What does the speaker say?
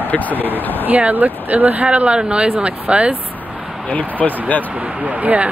Pixelated. Yeah, it had a lot of noise and like fuzz. Yeah, it looked fuzzy. That's what it was. Yeah.